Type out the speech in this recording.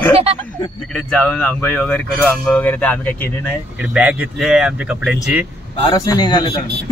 तिकडे जाऊन आंघोळी वगैरे करू. आंघोळ वगैरे तर आम्ही काही केली नाही. इकडे बॅग घेतली आहे आमच्या कपड्यांची. पारसने निघाले.